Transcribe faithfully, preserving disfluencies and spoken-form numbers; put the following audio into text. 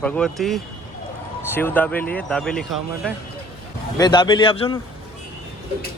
ભગવતી શિવ દાબેલી, દાબેલી ખાવા માટે. બે દાબેલી આપજો ને.